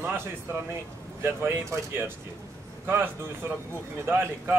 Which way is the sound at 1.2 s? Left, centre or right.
Right.